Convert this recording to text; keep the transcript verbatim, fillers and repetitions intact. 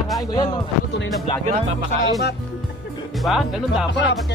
Pinakain ko yan. Ano, tunay na vlogger, nagpapakain. Di ba? Ganun dapat.